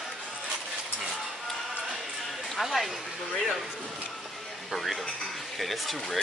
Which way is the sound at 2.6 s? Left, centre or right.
Centre.